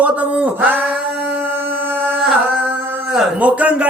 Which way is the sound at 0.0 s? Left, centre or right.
Right.